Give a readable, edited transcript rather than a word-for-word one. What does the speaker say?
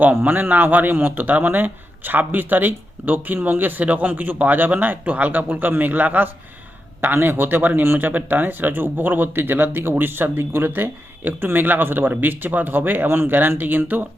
কম, মানে না হওয়ারই মতো। তার মানে 26 তারিখ দক্ষিণবঙ্গে সেরকম কিছু পাওয়া যাবে না, একটু হালকা ফুলকা মেঘলা আকাশ টানে হতে পারে, নিম্নচাপের টানে। সেটা হচ্ছে উপকূলবর্তী জেলার দিকে, উড়িষ্যার দিকগুলোতে একটু মেঘলা আকাশ হতে পারে, বৃষ্টিপাত হবে এমন গ্যারান্টি কিন্তু।